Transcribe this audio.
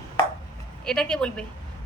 এটা কে বলবে?